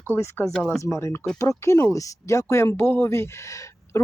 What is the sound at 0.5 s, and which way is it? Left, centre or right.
Speech, centre.